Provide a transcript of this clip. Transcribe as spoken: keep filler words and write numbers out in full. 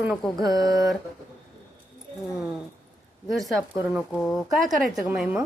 नको घर. हम्म. घर साफ करू नको. काय करायचं ग माई मग?